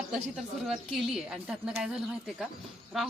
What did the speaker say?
तशी तर सुरुवात केली आहे आणि त्यातनं काय झालं माहितीये का?